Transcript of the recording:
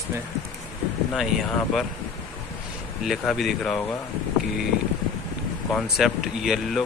इसमें ना यहाँ पर लिखा भी दिख रहा होगा कि कॉन्सेप्ट येलो।